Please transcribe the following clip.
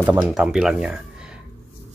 Teman-teman tampilannya.